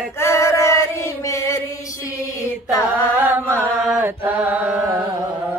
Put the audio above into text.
कर री मेरी सीता माता।